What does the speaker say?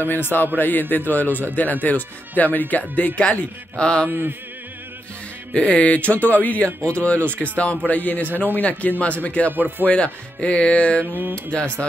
También estaba por ahí dentro de los delanteros de América de Cali. Chonto Gaviria, otro de los que estaban por ahí en esa nómina. ¿Quién más se me queda por fuera? Ya está.